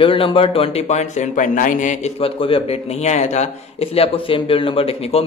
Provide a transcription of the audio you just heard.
Build number 20.7.9 है। इसके बाद कोई भी अपडेट नहीं आया था, इसलिए आपको same build number देखने को।